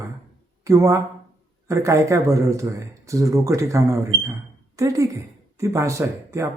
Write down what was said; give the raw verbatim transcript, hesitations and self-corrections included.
किंवा अरे काय काय बरळतो आहे, तुझं डोकं ठिकाणावर आहे का, ते ठीक आहे, ती भाषा आहे, ती.